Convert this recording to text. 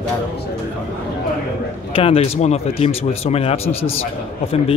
Canada is one of the teams with so many absences of NBA.